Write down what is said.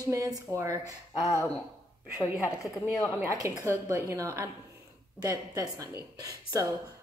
Or show you how to cook a meal. I mean, I can cook, but you know, that's not me. So.